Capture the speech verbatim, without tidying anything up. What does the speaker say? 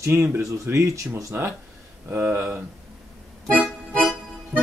Timbres, os ritmos, né? Uh...